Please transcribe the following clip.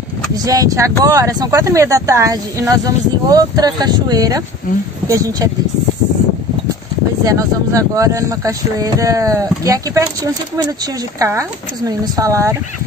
Gente, agora são 4:30 da tarde e nós vamos em outra cachoeira, que a gente é desses. Pois é, nós vamos agora numa cachoeira que é aqui pertinho, 5 minutinhos de carro, que os meninos falaram.